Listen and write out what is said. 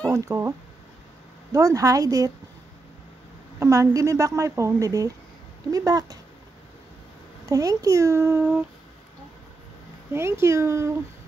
Phone ko. Don't hide it. Come on, give me back my phone, baby. Give me back. Thank you. Thank you.